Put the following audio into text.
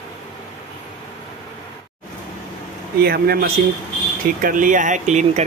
ये हमने मशीन ठीक कर लिया है, क्लीन कर।